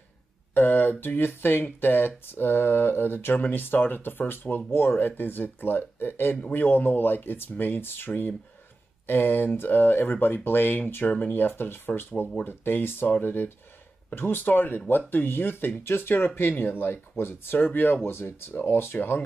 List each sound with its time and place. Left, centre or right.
0.6 s speech: left
4.6 s speech: left
8.1 s speech: left
9.0 s speech: left
11.1 s speech: left
17.2 s speech: left
17.6 s speech: left